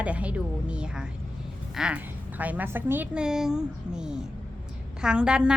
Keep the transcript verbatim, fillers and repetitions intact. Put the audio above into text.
เดี๋ยวให้ดูนี่ค่ะ อ่ะ ถอยมาสักนิดนึง นี่ ทั้งด้านหน้า